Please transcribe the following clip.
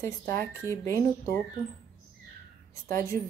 Está aqui bem no topo, está de